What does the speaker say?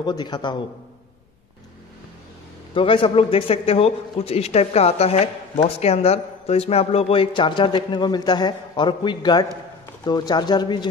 को दिखाता हूँ। तो गाइस आप लोग देख सकते हो कुछ इस टाइप का आता है बॉक्स के अंदर। तो इसमें आप लोगों को एक चार्जर देखने को मिलता है और क्विक गार्ड। तो चार्जर भी जो